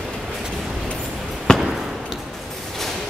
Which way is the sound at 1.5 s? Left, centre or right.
Centre.